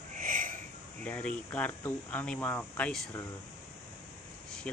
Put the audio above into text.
Dari kartu Animal Kaiser.